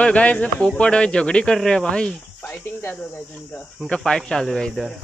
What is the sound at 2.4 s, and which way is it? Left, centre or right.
Cricket, left.